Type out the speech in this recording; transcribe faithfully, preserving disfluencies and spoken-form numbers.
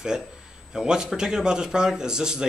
Fit. And what's particular about this product is this is a